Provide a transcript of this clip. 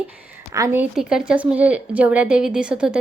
आणि तिकडच्याच म्हणजे जेवढ्या देवी दिसत होत्या.